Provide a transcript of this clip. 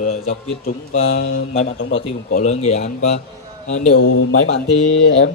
Dọc Việt Trung và may mắn trong đó thì cũng có lời Nghệ An, và nếu may mắn thì em.